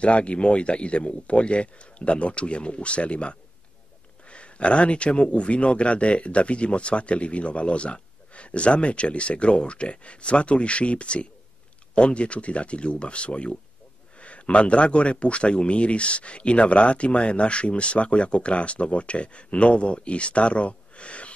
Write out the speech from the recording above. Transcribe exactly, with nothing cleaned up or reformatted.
Dragi moj, da idemo u polje, da noćujemo u selima. Rani ćemo u vinograde da vidimo cvate li vinova loza, zameće li se grožđe, cvatu li šipci, ondje ću ti dati ljubav svoju. Mandragore puštaju miris i na vratima je našim svakojako krasno voće, novo i staro.